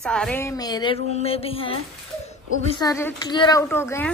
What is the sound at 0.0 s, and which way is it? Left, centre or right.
Speech, centre.